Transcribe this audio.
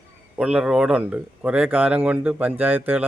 ഉള്ള റോഡുണ്ട്. കുറേ കാലം കൊണ്ട് പഞ്ചായത്തുകളെ.